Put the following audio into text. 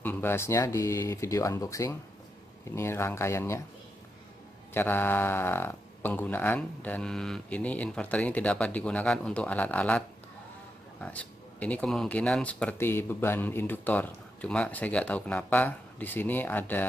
Membahasnya di video unboxing. Ini rangkaiannya, cara penggunaan, dan ini inverter ini tidak dapat digunakan untuk alat-alat. Nah, ini kemungkinan seperti beban induktor. Cuma saya nggak tahu kenapa di sini ada